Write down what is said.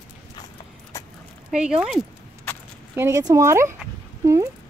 Where are you going? You gonna get some water? Hmm?